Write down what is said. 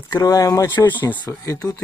Открываем очечницу, и тут